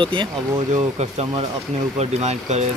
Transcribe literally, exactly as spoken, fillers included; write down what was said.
होती हैं? अब वो जो कस्टमर अपने ऊपर डिमांड करे।